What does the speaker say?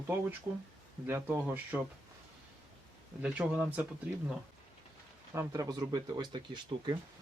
Заготовочку для того, щоб. Для чого нам це потрібно? Нам треба зробити ось такі штуки.